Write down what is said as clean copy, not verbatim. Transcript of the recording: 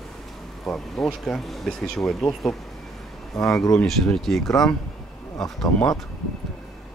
Подножка, бесключевой доступ. Огромнейший, смотрите, экран, автомат.